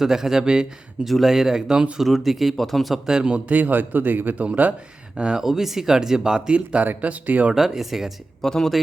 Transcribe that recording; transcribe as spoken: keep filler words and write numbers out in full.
দেখা যাবে জুলাইয়ের একদম শুরুর দিকেই, প্রথম সপ্তাহের মধ্যেই হয়তো দেখবে তোমরা ওবিসি কার্ড যে বাতিল, তার একটা স্টে অর্ডার এসে গেছে। প্রথমত।